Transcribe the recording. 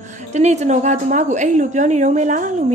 တနေ့ကျွန်တော်ကသူမကိုအဲ့လိုပြောနေတော့မဲလားလို့။